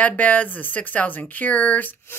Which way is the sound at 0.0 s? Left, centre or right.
Left.